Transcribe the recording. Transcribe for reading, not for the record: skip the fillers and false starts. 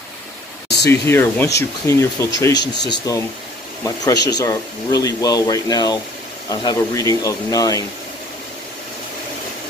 See here, once you clean your filtration system, my pressures are really well right now. I have a reading of 9.